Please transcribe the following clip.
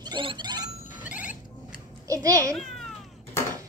Yeah. And then.